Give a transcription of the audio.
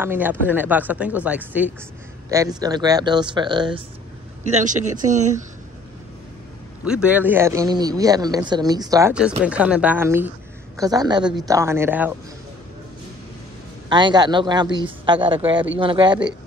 How many I put in that box? I think it was like 6. Daddy's going to grab those for us. You think we should get 10? We barely have any meat. We haven't been to the meat store. I've just been coming buying meat because I never be thawing it out. I ain't got no ground beef. I got to grab it. You want to grab it?